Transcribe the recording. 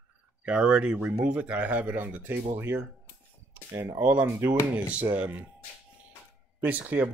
I already removed it. I have it on the table here. And all I'm doing is basically I'm